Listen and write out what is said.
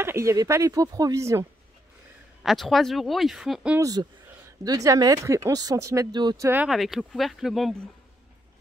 Et il n'y avait pas les pots provisions. À 3 €, ils font 11 de diamètre et 11 cm de hauteur avec le couvercle bambou.